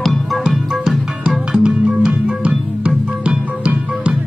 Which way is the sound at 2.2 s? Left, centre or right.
Right.